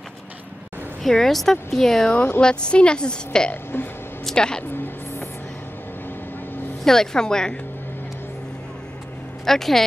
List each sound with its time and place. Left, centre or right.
1.0 s speech: centre
2.4 s a woman's voice: left
3.7 s speech: left
4.4 s a woman's voice: left
6.8 s speech: centre
9.5 s speech: centre